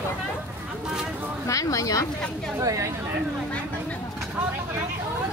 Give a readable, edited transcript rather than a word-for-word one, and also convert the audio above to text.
ម៉ានមិញហ៎?